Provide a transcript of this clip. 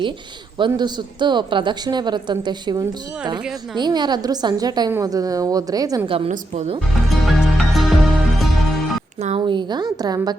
ಒಂದು ಸುತ್ತು ಪ್ರದಕ್ಷಿಣೆ ಬರುತ್ತಂತೆ ಶಿವನ ಸುತ್ತ. ನೀವು ಯಾರಾದರೂ ಸಂಜೆ ಟೈಮ್ ಹೋದರೆ ಇದನ್ನು ಗಮನಿಸ್ಬೋದು. ನಾವು ಈಗ ತ್ರಯಂಬಕ.